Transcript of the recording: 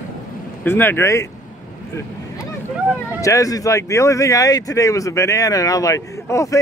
Isn't that great? Jasmine's like, the only thing I ate today was a banana, and I'm like, oh, thank